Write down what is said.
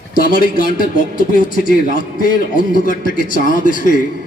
তো আমার এই গানটার বক্তব্য হচ্ছে যে রাতের অন্ধকারটাকে চাঁদ এসে।